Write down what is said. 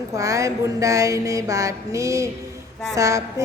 ขวายบุญใดในบัดนี้ สัพเพ